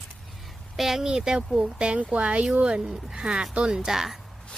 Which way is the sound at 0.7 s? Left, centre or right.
Centre.